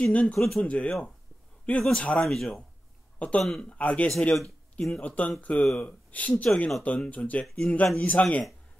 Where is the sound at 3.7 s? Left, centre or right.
Left.